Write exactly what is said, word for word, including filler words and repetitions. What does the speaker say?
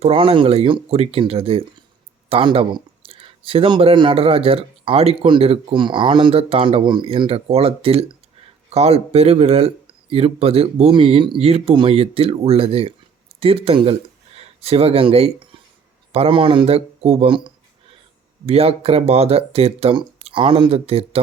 புராணங்களையும் குறிக்கின்றது. தாண்டவம். சிதம்பர நடராஜர் ஆடிக்கொண்டிருக்கும் ஆனந்த தாண்டவம் என்ற கோலத்தில் கால் பெருவிரல் இருப்பது பூமியின் ஈர்ப்பு மையத்தில் உள்ளது. தீர்த்தங்கள்: சிவகங்கை, பரமானந்த கூபம், வியாக்கிரபாத தீர்த்தம், ஆனந்த தீர்த்தம்.